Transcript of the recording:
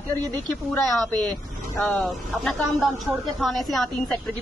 और ये देखिए पूरा यहाँ पे अपना काम धाम छोड़ के थाने से यहाँ 3 सेक्टर की।